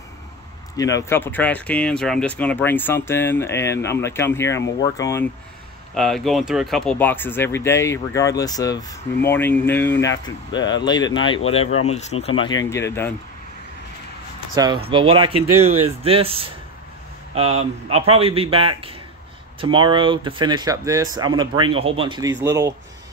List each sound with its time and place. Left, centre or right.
0.7 s speech: centre
5.9 s speech: centre; by 12.4 s left
12.4 s speech: centre
14.5 s speech: centre